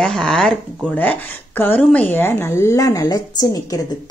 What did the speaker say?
Hair கூட கருமையை நல்லா நிலச்சி நிற்கிறதுக்கு.